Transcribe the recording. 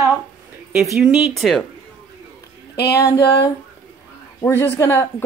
Out if you need to. And we're just gonna